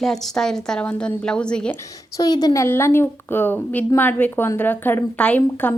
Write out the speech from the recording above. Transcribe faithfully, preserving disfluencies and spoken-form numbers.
ಹಚ್ತಾ ಇರ್ತಾರೆ ಒಂದೊಂದು ಬ್ಲೌಸಿಗೆ. ಸೊ ಇದನ್ನೆಲ್ಲ ನೀವು ಇದು ಮಾಡಬೇಕು ಅಂದ್ರೆ ಕಡ್ಮೆ ಟೈಮ್ ಕಮ್ಮಿ.